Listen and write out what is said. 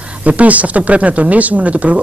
Επίσης, αυτό που πρέπει να τονίσουμε είναι ότι